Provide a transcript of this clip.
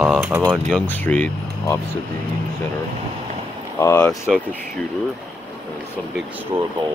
I'm on Yonge Street, opposite the Eaton Centre, south of Shuter. There's some big store called